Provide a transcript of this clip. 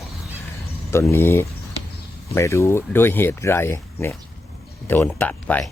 ต้นนี้ ไม่รู้ด้วยเหตุไรเนี่ย โดนตัดไป